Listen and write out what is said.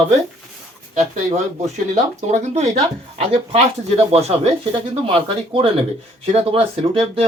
একটা এইভাবে বসিয়ে নিলাম। তোমরা কিন্তু এটা আগে ফার্স্ট যেটা বসাবে সেটা কিন্তু মার্কারি করে নেবে, সেটা তোমরা সেলুটেপ দিয়ে।